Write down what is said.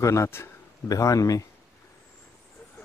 Coconut behind me.